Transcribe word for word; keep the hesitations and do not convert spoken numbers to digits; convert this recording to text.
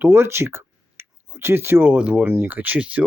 Торчик, чи цього дворника, чи цього.